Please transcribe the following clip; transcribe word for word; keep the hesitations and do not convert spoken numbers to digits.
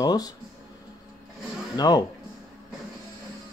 Goes. No.